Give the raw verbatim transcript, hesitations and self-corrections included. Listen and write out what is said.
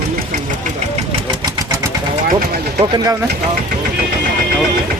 कोकणगाव ना? ओके.